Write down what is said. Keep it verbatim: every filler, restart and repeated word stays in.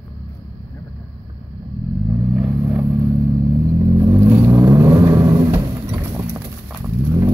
Never.